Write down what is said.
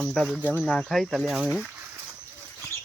আমটা যদি আমি না খাই তাহলে আমি।